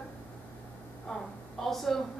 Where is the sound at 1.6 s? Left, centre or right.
Centre.